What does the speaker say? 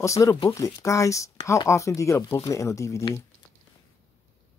Oh, it's a little booklet. Guys, how often do you get a booklet in a DVD?